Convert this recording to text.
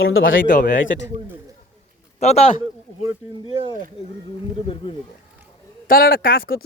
কলম তো ভাসাইতে হবে এই যে। তাহলে উপরে টিন দিয়ে এগুলো দুটো বের করে নেবো। তাহলে একটা কাজ করতে।